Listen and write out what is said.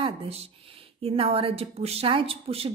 E na hora de puxar, a gente puxa.